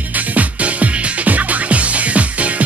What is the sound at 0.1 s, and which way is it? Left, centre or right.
Music, right.